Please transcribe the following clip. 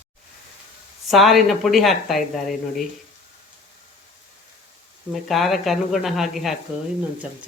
ಸಾರಿನ ಪುಡಿ ಹಾಕ್ತಾ ಇದ್ದಾರೆ ನೋಡಿ. ಒಮ್ಮೆ ಖಾರಕ್ಕೆ ಅನುಗುಣ ಹಾಗೆ ಹಾಕು, ಇನ್ನೊಂದು ಚಮಚ.